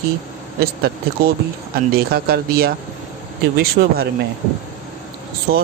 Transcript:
इस तथ्य को भी अनदेखा कर दिया कि विश्व भर में 100।